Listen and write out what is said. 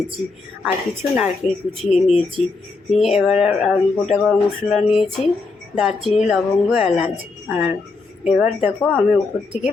আর কিছু নারকেল কুচিয়ে নিয়েছি। নিয়ে এবার গোটা গরম মশলা নিয়েছি, দারচিনি, লবঙ্গ, এলাচ। আর এবার দেখো আমি উপর থেকে।